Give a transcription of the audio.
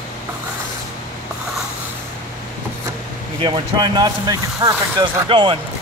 Again, we're trying not to make it perfect as we're going.